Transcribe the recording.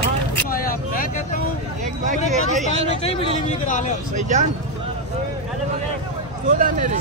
मैं कहता हूँ पाकिस्तान में कहीं भी डिलीवरी करा लें भाईजान।